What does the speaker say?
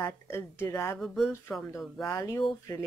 That is derivable from the value of